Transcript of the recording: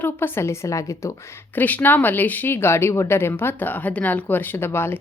ಆರೋಪ ಸಲ್ಲಿಸಲಾಗಿತ್ತು. ಕೃಷ್ಣ ಮಲ್ಲೇಶಿ ಗಾಡಿವಡ್ಡರ್ ಎಂಬಾತ 14 ವರ್ಷದ ಬಾಲಕಿ.